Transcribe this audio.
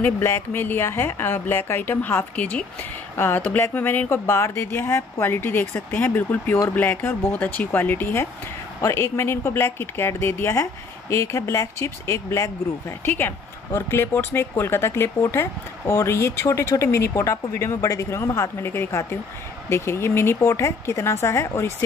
मैंने ब्लैक में लिया है, black item half KG। तो ब्लैक में मैंने इनको बार दे दिया है, क्वालिटी देख सकते हैं, बिल्कुल प्योर ब्लैक है और बहुत अच्छी क्वालिटी है। और एक मैंने इनको ब्लैक किटकैट दे दिया है, एक है ब्लैक चिप्स, एक ब्लैक ग्रूव है, ठीक है। और क्ले पॉट्स में एक कोलकाता क्ले पॉट है और ये छोटे छोटे मिनी पॉट आपको वीडियो में बड़े दिख रहे होंगे, मैं हाथ में लेके दिखाती हूँ। देखिए ये मिनी पॉट है कितना सा है और इससे।